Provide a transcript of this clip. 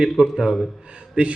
করতে হবে। তো।